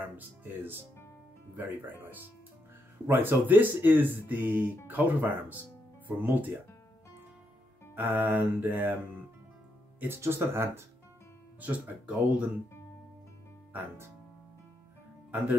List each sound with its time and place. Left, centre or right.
0.4 s speech: right
7.9 s speech: right
9.9 s speech: right
11.6 s speech: centre